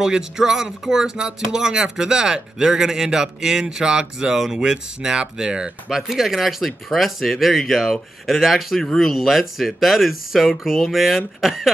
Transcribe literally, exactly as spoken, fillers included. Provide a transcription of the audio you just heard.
Gets drawn, of course, not too long after that, they're gonna end up in ChalkZone with Snap there. But I think I can actually press it. There you go. And it actually roulettes it. That is so cool, man.